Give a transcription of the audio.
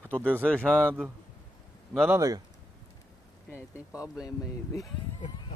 Eu tô desejando. Não é não, nega? É, tem problema ele.